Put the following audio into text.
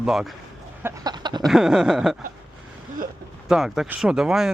Так. Так що, давай.